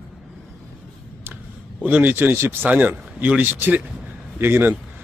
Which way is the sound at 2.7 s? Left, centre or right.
Right.